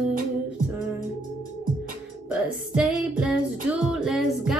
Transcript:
But stay blessed, do less, God.